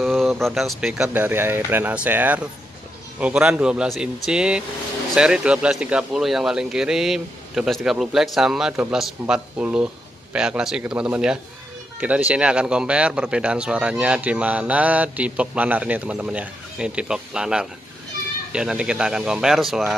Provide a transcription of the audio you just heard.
Produk speaker dari brand ACR ukuran 12 inci, seri 1230 yang paling kiri, 1230 black sama 1240 PA Classic teman-teman ya. Kita di sini akan compare perbedaan suaranya di mana di box planar ini teman-teman ya. Ini di box planar. Ya, nanti kita akan compare suara.